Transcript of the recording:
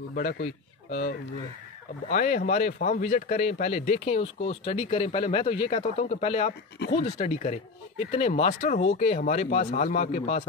बड़ा कोई अब आए हमारे फार्म विजिट करें, पहले देखें उसको, स्टडी करें। पहले मैं तो ये कहता होता हूँ कि पहले आप खुद स्टडी करें। इतने मास्टर हो के हमारे पास, हालमार्क के पास।